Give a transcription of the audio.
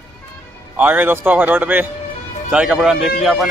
आ गए दोस्तों रोड पे, चाय का बगान देख लिया अपन।